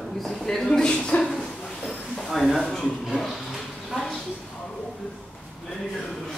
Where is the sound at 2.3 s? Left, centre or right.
Centre.